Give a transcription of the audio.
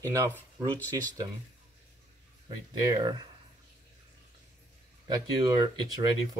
Enough root system right there that it's ready for.